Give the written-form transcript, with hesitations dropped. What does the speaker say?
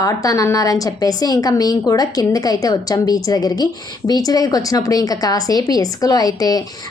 ఆడుతానన్నారని చెప్పేసి ఇంకా మేము కూడా కిందకైతే వచ్చాం బీచ్ దగ్గరికి. బీచ్ దగ్గరికి వచ్చినప్పుడు ఇంకా కాసేపు ఇసుకలో అయితే.